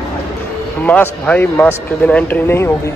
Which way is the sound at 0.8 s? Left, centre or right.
Centre.